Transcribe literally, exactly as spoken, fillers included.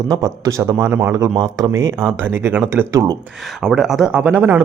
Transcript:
പത്ത് ശതമാനം ആളുകൾ മാത്രമേ ആ ധനിക ഗണത്തിലെത്തുള്ളൂ. അവിടെ അത് അവനവനാണ്.